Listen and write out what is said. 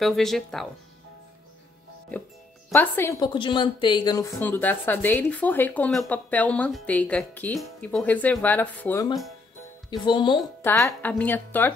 Papel vegetal. Eu passei um pouco de manteiga no fundo da assadeira e forrei com o meu papel manteiga aqui. E vou reservar a forma e vou montar a minha torta.